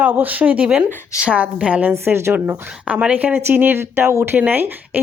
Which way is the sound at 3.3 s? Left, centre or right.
Right.